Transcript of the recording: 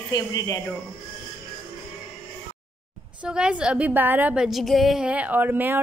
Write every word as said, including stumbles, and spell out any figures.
Favourite adore. So guys, अभी बारह बज गए हैं और मैं और।